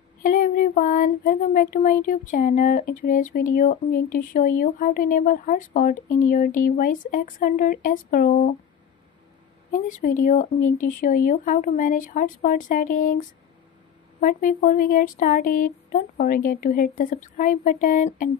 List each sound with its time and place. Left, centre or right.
0.2 s speech: left
9.7 s speech: left
14.2 s speech: left